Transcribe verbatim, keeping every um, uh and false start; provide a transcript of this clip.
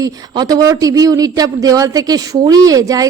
অত বড় টিভি ইউনিটটা দেওয়াল থেকে সরিয়ে জায়গা।